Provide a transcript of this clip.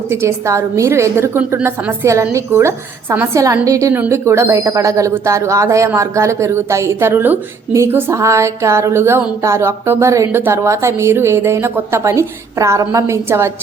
పూర్తి చేస్తారు. మీరు ఎదుర్కొంటున్న సమస్యలన్నిటి నుండి కూడా బయటపడగలుగుతారు. ఆదాయ మార్గాలు పెరుగుతాయి. ఇతరులు మీకు సహాయకారులుగా ఉంటారు. అక్టోబర్ 2 తర్వాత మీరు ఏదైనా కొత్త పని ప్రారంభించవచ్చు.